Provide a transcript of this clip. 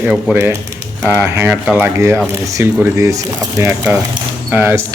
উপরে হ্যাঙ্গারটা লাগিয়ে আমি সিল করে দিয়েছি। আপনি একটা।